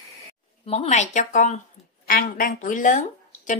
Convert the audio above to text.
Món này cho con ăn đang tuổi lớn cho.